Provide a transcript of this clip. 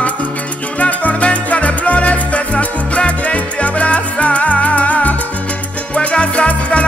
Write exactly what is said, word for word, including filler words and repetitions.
Y una tormenta de flores besa tu traje y te abraza. Te juegas hasta la